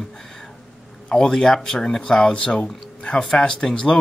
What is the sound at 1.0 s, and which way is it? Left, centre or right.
Speech, centre.